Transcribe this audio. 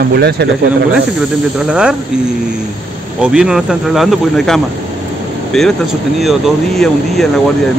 Ambulancia, que haya una ambulancia que lo tengan que trasladar y o bien no lo están trasladando porque no hay cama, pero están sostenidos 2 días, un día en la guardia de